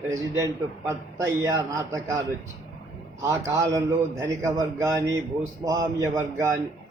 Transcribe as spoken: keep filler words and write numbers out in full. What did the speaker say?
President Pattaya నాటకాలు వచ్చి ఆ కాలంలో ధనిక వర్గాన్ని, భూస్వామ్య వర్గాన్ని.